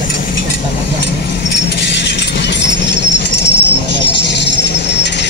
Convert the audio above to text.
Talaga. Malalaki.